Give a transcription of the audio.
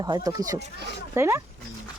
হয়তো কিছু, তাই না?